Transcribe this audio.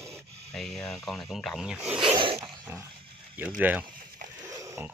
Đây con này cũng trọng nha. Đó, dữ ghê không? Còn.